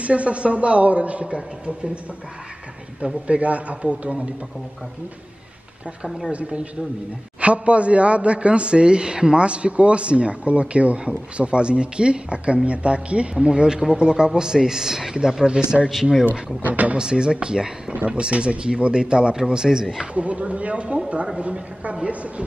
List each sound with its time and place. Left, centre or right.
0.0 s a woman's voice: right
3.3 s a woman's voice: right
6.0 s speech: centre
6.3 s a woman's voice: right; by 16.3 s centre
16.6 s a woman's voice: right
16.9 s speech: right
17.9 s a woman's voice: right; by 20.1 s centre
20.2 s a woman's voice: right